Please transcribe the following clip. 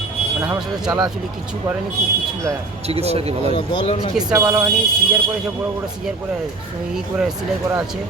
মানে আমার সাথে চালাচুলি কিছু করেনি, কিছু নয়। চিকিৎসা কি ভালো হয়নি? চিকিৎসা ভালো হয়নি, সিজার করেছে, বড় বড় সিজার করে ই করে সেলাই করা আছে।